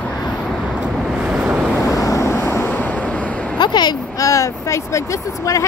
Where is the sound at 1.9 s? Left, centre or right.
Left.